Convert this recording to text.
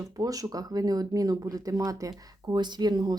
В пошуках ви неодмінно будете мати когось вірного.